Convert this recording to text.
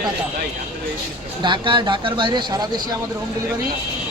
টাকা। ঢাকায়, ঢাকার বাইরে সারা দেশে আমাদের হোম ডেলিভারি।